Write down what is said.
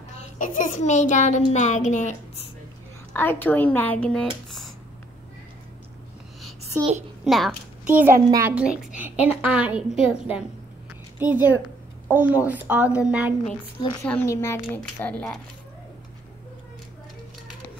It's just made out of magnets. Our toy magnets. See? Now, these are magnets, and I built them. These are almost all the magnets. Look how many magnets are left.